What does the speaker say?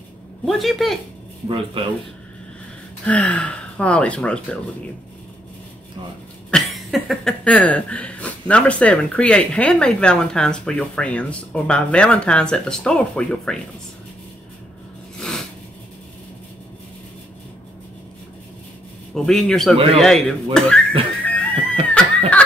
What'd you pick? Rose petals. I'll eat some rose petals with you. All right. Number 7, create handmade Valentines for your friends or buy Valentines at the store for your friends. Well, being you're so creative. Well,